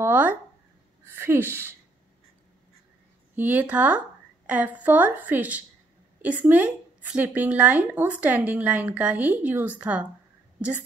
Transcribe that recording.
For fish. ये था F for fish. इसमें स्लीपिंग लाइन और स्टैंडिंग लाइन का ही यूज़ था। जिस